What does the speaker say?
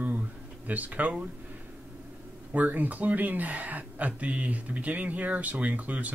This code. We're including at the beginning here, so we include some